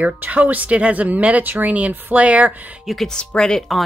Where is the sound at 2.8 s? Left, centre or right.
Centre.